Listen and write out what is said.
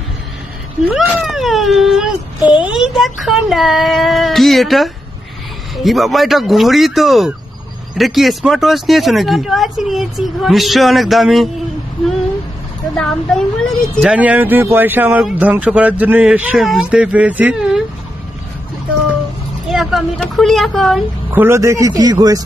এই দেখো না। কি এটা? ই বাবা, এটা ঘড়ি তো। এটা কি স্মার্ট ওয়াচ নিয়েছো নাকি? স্মার্ট ওয়াচ নিয়েছি, ঘড়ি। নিশ্চয় অনেক দামি। তো দামটা আমি বলে দিচ্ছি। জানি আমি, তুমি পয়সা আমার ধ্বংস করার জন্য এসছো, বুঝতেই পেরেছি। তো এরকম আমি এটা খুলি এখন। খোলো দেখি কি।